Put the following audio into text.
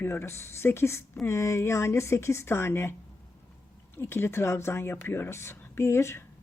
Yapıyoruz. 8 yani 8 tane ikili trabzan yapıyoruz. 1.